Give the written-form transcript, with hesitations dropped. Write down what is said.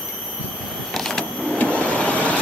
(no speech)